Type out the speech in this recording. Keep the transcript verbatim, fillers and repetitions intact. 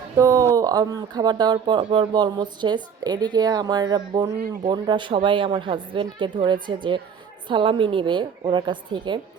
তো খাবার দাবার পর্ব অলমোস্ট শেষ। এদিকে আমার বোন বোনরা সবাই আমার হাজব্যান্ডকে ধরেছে যে সালামি নিবে ওনার কাছ থেকে।